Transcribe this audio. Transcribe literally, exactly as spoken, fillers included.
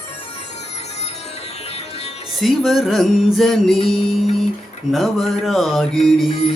Sivaranjani నవరాగిణి.